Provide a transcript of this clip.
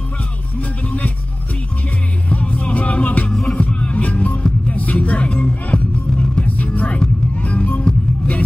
Moving the next BK. So hard, motherfuckers wanna find me. That shit crack. That shit crack. That